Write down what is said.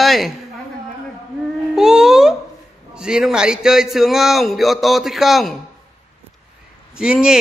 Ơi. Jin lúc này đi chơi sướng không? Đi ô tô thích không? Jin nhỉ?